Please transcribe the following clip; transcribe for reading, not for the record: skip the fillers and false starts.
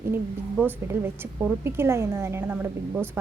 ഇനി big boss വീട്ടിൽ വെച്ച് പൊറുപ്പിക്കില്ല എന്ന് തന്നെയാണ് നമ്മുടെ ബിഗ് ബോസ്.